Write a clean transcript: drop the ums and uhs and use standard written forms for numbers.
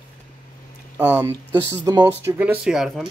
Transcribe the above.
This is the most you're going to see out of him.